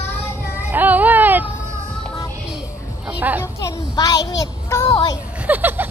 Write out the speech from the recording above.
Oh, what? Papi, if you can buy me toy.